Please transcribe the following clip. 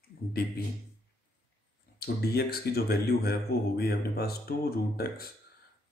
dp। तो dx की जो वैल्यू है वो हो गई अपने पास 2 रूट एक्स।